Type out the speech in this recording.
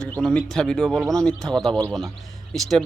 কোনো মিথ্যা ভিডিও বলবো না, মিথ্যা কথা বলবো না। স্টেপ।